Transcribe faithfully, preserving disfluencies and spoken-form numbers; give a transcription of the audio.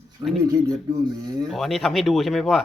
มันมีที่เด็ดอยู่แหม อ๋ออันนี้ทำให้ดูใช่ไหมพ่อ?